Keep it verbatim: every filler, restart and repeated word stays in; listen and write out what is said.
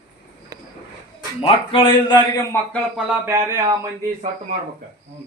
ಮಕ್ಕಳು ಇಲ್ದಾರಿಗೆ ಮಕ್ಕಳ ಫಲ ಬ್ಯಾರೆ ಆ ಮಂದಿ ಸಟ್ ಮಾಡ್ಬೇಕ.